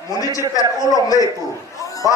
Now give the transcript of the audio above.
Monit chepet-o longle pu. Ba